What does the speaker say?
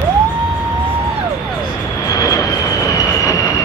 (no speech)